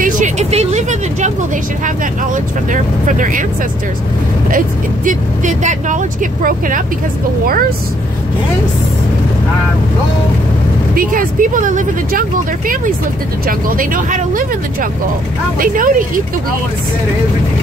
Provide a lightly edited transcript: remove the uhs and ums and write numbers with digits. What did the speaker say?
They should, if they live in the jungle, they should have that knowledge from their ancestors. Did that knowledge get broken up because of the wars? Yes. I don't know. Because people that live in the jungle, their families lived in the jungle. They know how to live in the jungle. They know to eat the weeds. I was there, everything.